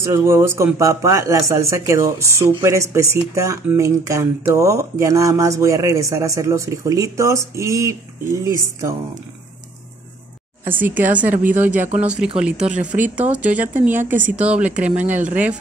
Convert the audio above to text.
Nuestros huevos con papa, la salsa quedó súper espesita, me encantó. Ya nada más voy a regresar a hacer los frijolitos y listo. Así queda servido ya con los frijolitos refritos. Yo ya tenía quesito doble crema en el refri.